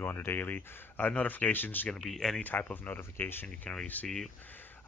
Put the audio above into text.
Under daily. Notification is going to be any type of notification you can receive.